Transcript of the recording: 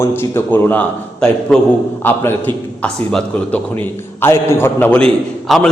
বঞ্চিত করো না। তাই প্রভু আপনাকে ঠিক আশীর্বাদ করবে তখনই। আরেকটি ঘটনা বলি, আমরা।